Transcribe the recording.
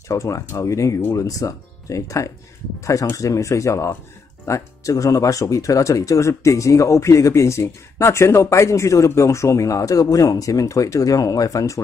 跳出来啊，有点语无伦次啊，这太长时间没睡觉了啊。来，这个时候呢，把手臂推到这里，这个是典型一个 OP 的一个变形。那拳头掰进去，这个就不用说明了啊。这个部分往前面推，这个地方往外翻出来。